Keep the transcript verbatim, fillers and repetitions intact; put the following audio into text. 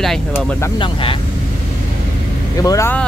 Đây rồi mình bấm nâng hạ. Cái bữa đó.